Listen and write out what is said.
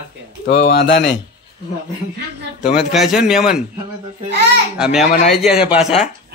તો વાંધા નહીં. તમે જ ખાય છો ને મહેમાન? આ મહેમાન આવી ગયા છે પાછા.